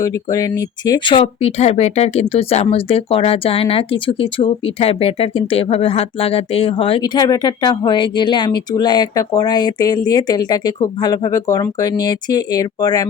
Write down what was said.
তৈরি করে নিচ্ছি। সব পিঠার ব্যাটার কিন্তু চামচ দিয়ে করা যায় না, কিছু কিছু পিঠার ব্যাটার কিন্তু এভাবে হাত লাগাতেই হয়। পিঠার ব্যাটারটা হয়ে গেলে আমি চুলায় একটা কড়াইয়ে তেল দিয়ে তেলটাকে খুব ভালোভাবে গরম করে নিয়েছি। এরপর আমি